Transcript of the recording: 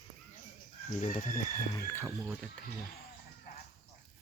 มันยังบ่ทันได้ผ่านเข้าหมอจักเทื่อ